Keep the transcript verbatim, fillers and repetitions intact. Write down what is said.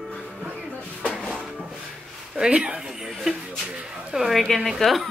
We're gonna, we're gonna go.